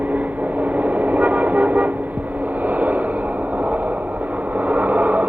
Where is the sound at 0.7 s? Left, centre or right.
Right.